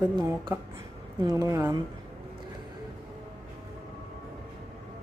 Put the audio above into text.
നോക്കാം എങ്ങനെയാണ്.